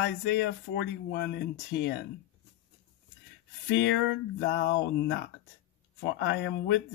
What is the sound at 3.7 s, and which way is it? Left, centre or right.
Speech, left.